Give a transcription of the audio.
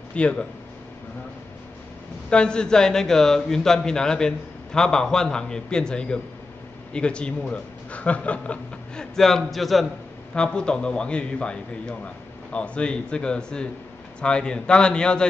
第二个。但是在那个云端平台那边，他把换行也变成一个积木了，这样就算他不懂得网页语法也可以用了。好，所以这个是差一点。当然你要在。